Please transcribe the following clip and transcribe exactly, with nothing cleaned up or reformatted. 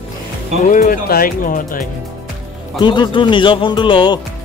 ঐ ঐ, তাইক নহয়, তাইক। তোৰ তোৰ তোৰ নিজৰ ফোনটো ল।